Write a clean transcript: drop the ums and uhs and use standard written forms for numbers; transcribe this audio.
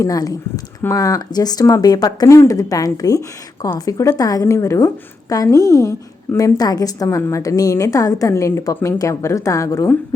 తినాలి. జస్ట్ మా బే పక్కనే ఉంటుంది ప్యాంట్రీ. కాఫీ కూడా తాగనివ్వరు, కానీ మేము తాగేస్తాం అనమాట. నేనే తాగుతానులేండి పాపం, ఇంకెవ్వరు తాగరు.